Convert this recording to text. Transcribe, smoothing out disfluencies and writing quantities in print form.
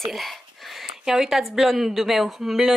Ia uitați blondul meu.